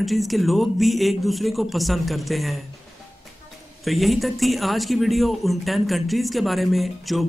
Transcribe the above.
Countries के लोग भी एक दूसरे को पसंद करते हैं। तो यही तक थी आज की वीडियो उन 10 कंट्रीज के बारे में जो।